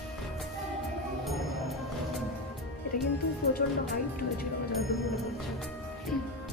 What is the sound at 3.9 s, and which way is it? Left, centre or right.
Speech, left.